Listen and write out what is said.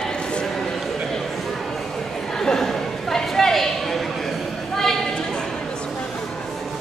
Fighters ready. Fight!